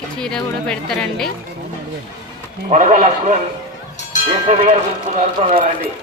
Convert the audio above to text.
చీర కూడా పెడతారండి. కొడగ లక్ష్మణ్ దేశరెడ్డి గారు పిలుస్తున్నారు, రండి.